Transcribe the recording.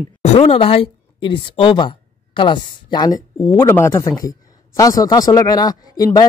Wuxuuna dhahay, "It is over," khalaas, yacni wuu dhamaaday tartankii. Taasoo la micno ah in.